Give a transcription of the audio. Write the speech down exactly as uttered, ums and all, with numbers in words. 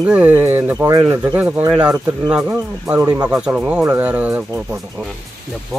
வந்து இந்த புகையில நட்டுருக்கோம். இந்த புகையில அறுத்துட்டுனாக்கா மறுபடியும் மக்காச்சோளமோ இல்லை வேறு ஏதாவது போ போட்டுக்குவோம். இந்த.